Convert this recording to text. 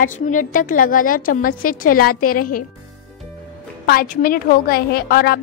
5 minute तक लगातार चम्मच से चलाते रहे। 5 मिनट हो गए हैं और आप